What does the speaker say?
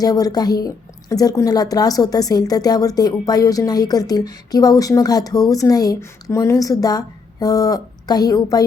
काही जर कुणाला त्रास होत असेल तर त्यावर ते उपाययोजनाही करतील किंवा उष्माघात होऊच नये म्हणूनसुद्धा काही उपाय.